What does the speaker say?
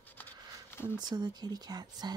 And so the kitty cat said,